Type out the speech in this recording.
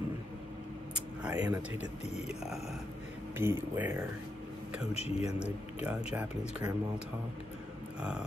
I annotated the beat where Koji and the Japanese grandma talk.